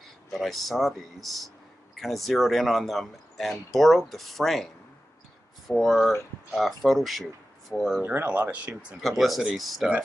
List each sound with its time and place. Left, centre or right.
0.3 s speech: centre
5.7 s speech: centre
8.0 s speech: right
9.0 s speech: centre